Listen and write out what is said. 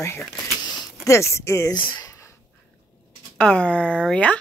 Right here. This is Aria.